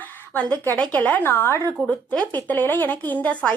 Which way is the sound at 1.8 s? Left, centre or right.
Centre.